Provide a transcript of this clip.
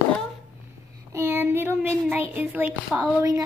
And little Midnight is like following.